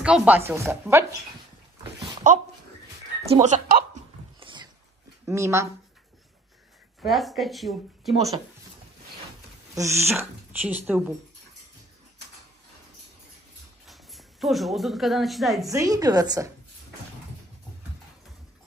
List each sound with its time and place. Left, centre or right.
0.0 s speech: centre
1.8 s a sound: right
3.2 s speech: right
4.4 s dog: centre
5.2 s speech: centre
7.1 s speech: centre
9.8 s speech: centre
13.8 s a woman's voice: centre
15.6 s speech: centre